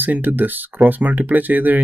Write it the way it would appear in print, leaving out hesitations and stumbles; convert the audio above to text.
Into this cross multiply ചെയ്ത്.